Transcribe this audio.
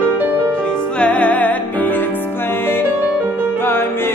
Please let me explain. By